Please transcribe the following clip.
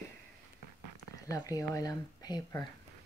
Lovely oil on paper.